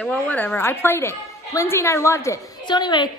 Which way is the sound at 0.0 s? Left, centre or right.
Centre.